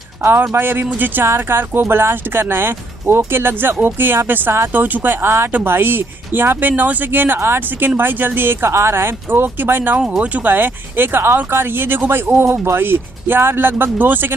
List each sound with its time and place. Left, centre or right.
0.2 s speech: right
1.2 s speech: right
7.3 s speech: right
10.0 s speech: right
10.4 s speech: right
12.4 s speech: right
12.8 s speech: right